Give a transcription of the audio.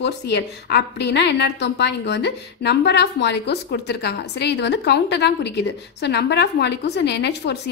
4Cl அப்படின்னா என்ன அர்த்தம்ப்பா? இங்கே வந்து number of molecules கொடுத்துருக்காங்க. சரி, இது வந்து கவுண்ட்டை தான் குறிக்குது. So number of molecules in NH4Cl.